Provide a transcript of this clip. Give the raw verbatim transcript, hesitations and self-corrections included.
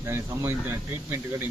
దానికి సంబంధించిన ట్రీట్మెంట్ కూడా.